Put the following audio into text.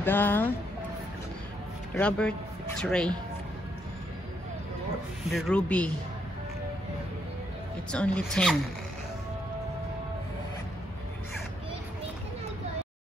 The rubber tray, the ruby. It's only 10.